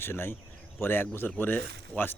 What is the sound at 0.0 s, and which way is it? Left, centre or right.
Speech, left.